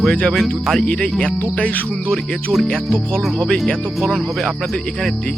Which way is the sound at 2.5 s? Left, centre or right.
Centre.